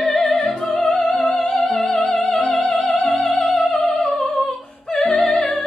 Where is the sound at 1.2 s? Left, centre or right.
Left.